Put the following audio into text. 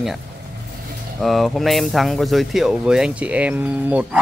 Hôm nay em Thắng có giới thiệu với anh chị em một.